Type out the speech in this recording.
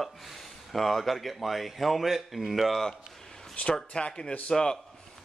I got to get my helmet and start tacking this up.